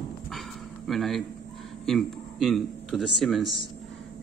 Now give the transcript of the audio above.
When I into the Siemens.